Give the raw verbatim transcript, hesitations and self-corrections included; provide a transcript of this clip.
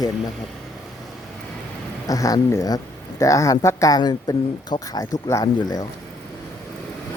ห็นนะครับ อาหารเหนือ แต่อาหารภาคกลางเป็นเขาขายทุกร้านอยู่แล้ว